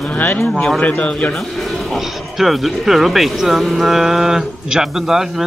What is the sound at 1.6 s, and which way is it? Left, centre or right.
Speech, centre.